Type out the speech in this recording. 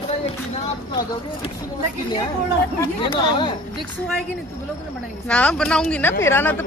दीक्षु आएगी नहीं तो ब्लॉग नहीं बनाएगी। ना बनाऊंगी ना फिर आना तो।